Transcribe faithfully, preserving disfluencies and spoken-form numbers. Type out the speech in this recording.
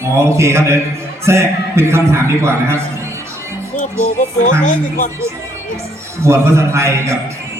อ๋อโอเคครับเดี๋ยวแทรกเป็นคำถามดีกว่านะครับ ทาง หมวดภาษาไทยกับ